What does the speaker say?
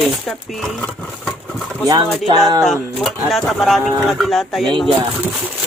Nescafe. Tapos mga dilata. Mga dilata, maraming mga dilata yan, mga Mega. sisi ko.